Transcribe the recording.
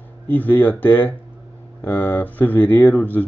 E veio até fevereiro de